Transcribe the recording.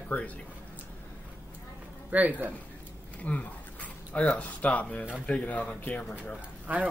Crazy. Very good. I gotta stop, man. I'm taking it out on camera here. I don't.